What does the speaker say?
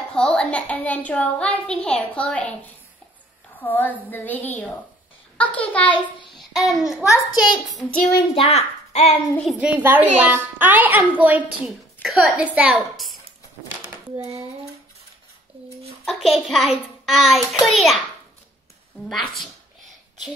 Circle and then draw a white thing here, colour it in. Pause the video. Okay guys, whilst Jake's doing that, he's doing very well. I am going to cut this out. Okay guys, I cut it out. Magic.